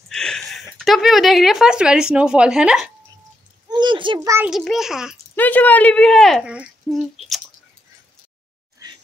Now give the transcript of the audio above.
तो पीहू देख रही है फर्स्ट वाली स्नोफॉल है ना, नीचे वाली भी है, नीचे वाली भी है। हाँ।